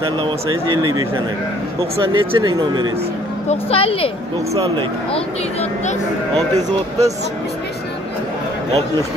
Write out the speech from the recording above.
Tanlab olsangiz 55 dan ekan. 90 nechilik nomeringiz? 90lik. 90lik. 630 630 65. 65.